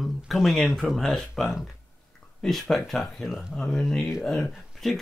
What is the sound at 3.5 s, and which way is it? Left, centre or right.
Speech, centre.